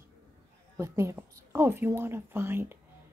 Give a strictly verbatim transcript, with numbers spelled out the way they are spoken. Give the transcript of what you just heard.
with needles. Oh, if you want to find